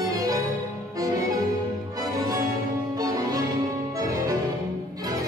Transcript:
(no speech)